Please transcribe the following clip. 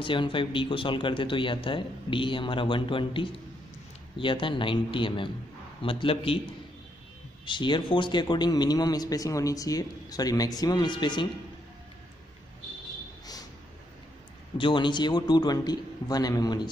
75 D को solve करते तो ये आता है, डी है हमारा 120, ये आता है 90 mm। मतलब कि शीयर फोर्स के according minimum spacing होनी चाहिए, sorry maximum spacing जो होनी चाहिए वो 221 mm होनी चाहिए।